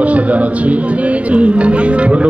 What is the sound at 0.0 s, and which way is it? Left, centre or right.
Speech, right.